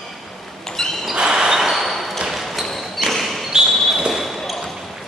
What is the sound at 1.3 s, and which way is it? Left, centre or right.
Basketball bounce, right.